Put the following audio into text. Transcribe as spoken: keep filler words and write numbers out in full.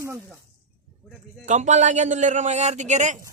ಕಂಪಲ್ ಆಗಿ ಅಂದುಲ್ಲೇರ ನಮ್ಮ ಕಾರ್ತಿಕೆರೆ.